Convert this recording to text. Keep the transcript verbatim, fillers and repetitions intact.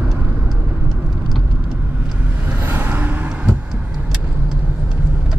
(no speech)